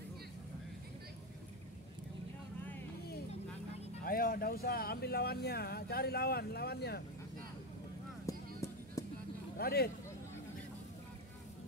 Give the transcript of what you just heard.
Ayo, ndak usah, ambil lawannya, cari lawannya. Radit.